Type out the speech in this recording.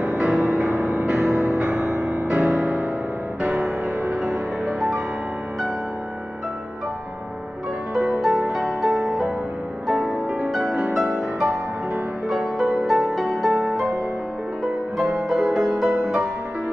(no speech)